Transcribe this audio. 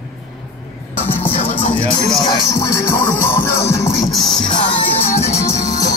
Yeah, get all that.